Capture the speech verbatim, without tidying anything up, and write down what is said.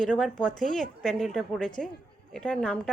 বেরোবার পথেই এক প্যান্ডেলটা পড়েছে। এটার নামটা।